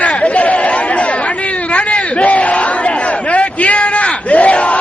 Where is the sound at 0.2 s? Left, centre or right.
Left.